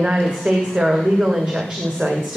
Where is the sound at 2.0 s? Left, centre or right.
Right.